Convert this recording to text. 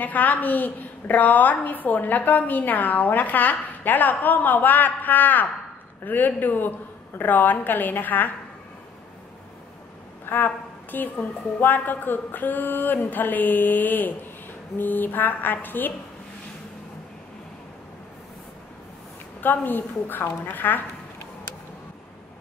นะคะมีร้อนมีฝนแล้วก็มีหนาวนะคะแล้วเราก็มาวาดภาพฤดูร้อนกันเลยนะคะ ภาพที่คุณครูวาดก็คือคลื่นทะเล มีพระอาทิตย์ ก็มีภูเขานะคะ